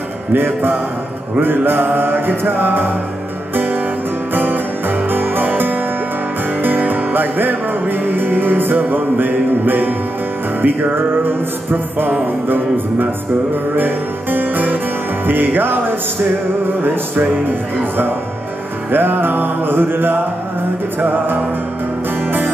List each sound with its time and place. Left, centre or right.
0.3 s music: right
4.3 s music: right
17.5 s music: right